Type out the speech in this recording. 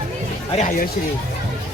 अरे हाय श्री.